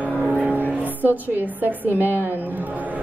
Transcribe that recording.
Sultry, sexy man.